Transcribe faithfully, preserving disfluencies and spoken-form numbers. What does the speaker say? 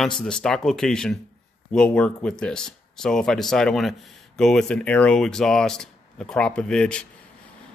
To the stock location will work with this. So if I decide I want to go with an Arrow exhaust, a Akrapovic,